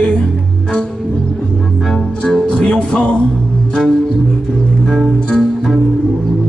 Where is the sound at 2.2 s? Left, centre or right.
Left.